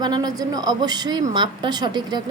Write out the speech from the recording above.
বানানোর জন্য অবশ্যই মাপটা সঠিক রাখলে।